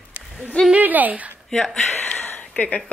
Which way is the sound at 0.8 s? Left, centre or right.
Right.